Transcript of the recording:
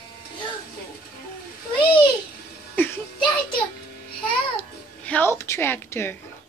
Wee! Tractor, help! Help tractor.